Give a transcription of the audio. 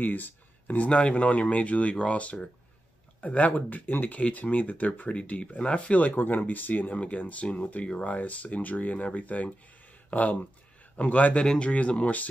And he's not even on your major league roster. That would indicate to me that they're pretty deep. And I feel like we're going to be seeing him again soon with the Urias injury and everything. I'm glad that injury isn't more